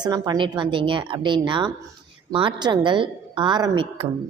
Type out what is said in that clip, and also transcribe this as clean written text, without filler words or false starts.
பண்ணிட்டு வந்தீங்க அப்படின்னா மாற்றங்கள் ஆரம்பிக்கும்.